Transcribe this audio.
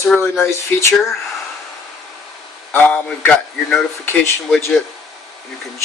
It's a really nice feature. We've got your notification widget. You can